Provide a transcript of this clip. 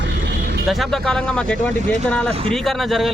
దశాబ్ద కాలంగా మాకు ఎటువంటి వేతనాల స్థిరీకరణ జరగలేదు.